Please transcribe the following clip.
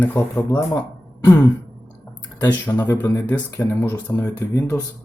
Виникла проблема, те, що на вибраний диск я не можу встановити Windows.